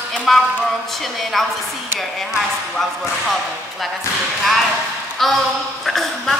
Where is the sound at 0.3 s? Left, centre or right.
Centre.